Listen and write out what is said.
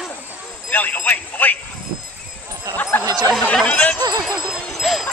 Nellie, away, away. Uh-oh, they join the girls.